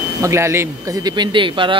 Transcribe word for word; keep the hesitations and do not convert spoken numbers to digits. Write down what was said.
Maglalim. Kasi depende para.